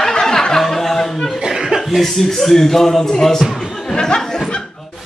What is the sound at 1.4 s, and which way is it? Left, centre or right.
Chuckle, centre.